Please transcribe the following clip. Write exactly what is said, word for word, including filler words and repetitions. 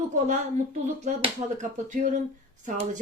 Ola, mutlulukla bu falı kapatıyorum. Sağlıcakla.